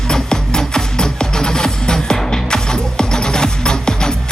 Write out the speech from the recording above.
(no speech)